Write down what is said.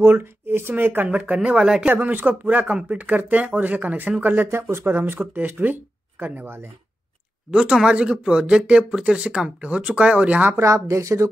Volt AC में convert करने वाला है। ठीक है, अब हम इसको पूरा कंप्लीट करते हैं और इसका कनेक्शन भी कर लेते हैं, उसके बाद हम इसको टेस्ट भी करने वाले हैं। दोस्तों हमारा जो कि प्रोजेक्ट है पूरी तरह से कंप्लीट हो चुका है और यहाँ पर आप देख सकते हो।